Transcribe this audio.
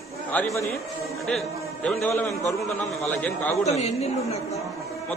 ఆరిఫ్ అని అంటే దేవుని దేవాల మేము కోరుకుంటున్నాం, వాళ్ళకి ఏం కాకూడదు. ఎన్ని ఇల్లు ఉన్నాయి అక్కడ?